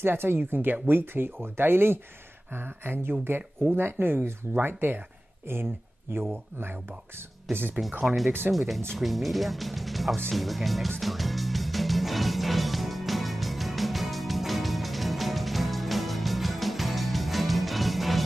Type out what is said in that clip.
Letter you can get weekly or daily, and you'll get all that news right there in your mailbox. This has been Colin Dixon with nScreenMedia. I'll see you again next time.